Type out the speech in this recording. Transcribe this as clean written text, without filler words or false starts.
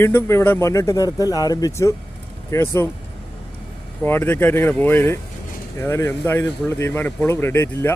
വീണ്ടും ഇവിടെ മണ്ണിട്ട് നിരത്തൽ ആരംഭിച്ചു. കേസും കോടതിയൊക്കെ ആയിട്ട് ഇങ്ങനെ പോയത്. ഏതായാലും എന്തായത് ഫുള്ള് തീരുമാനം ഇപ്പോഴും റെഡി ആയിട്ടില്ല.